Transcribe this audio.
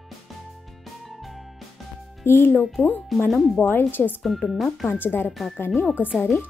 ఈలోపు మనం బాయిల్ చేసుకుంటున్న పంచదార పాకాన్ని ఒకసారి